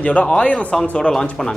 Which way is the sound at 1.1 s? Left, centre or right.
Centre.